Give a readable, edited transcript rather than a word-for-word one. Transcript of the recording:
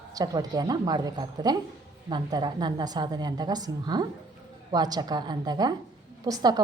ಚಟುವಟಿಕೆಯನ್ನು ಮಾಡಬೇಕಾಗ್ತದೆ. ನಂತರ ನನ್ನ ಸಾಧನೆ ಅಂದಾಗ ಸಿಂಹ, ವಾಚಕ ಅಂದಾಗ ಪುಸ್ತಕ.